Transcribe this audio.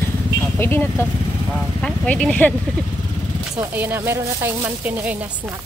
Oh, pwede na to. Ah, pwede na yan. So, ayan na. Meron na tayong mantener na snack.